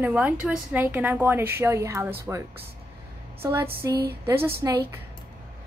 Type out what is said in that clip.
I'm going to run to a snake and I'm going to show you how this works. So let's see, there's a snake.